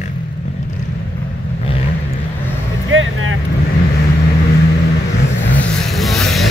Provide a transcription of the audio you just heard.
It's getting there.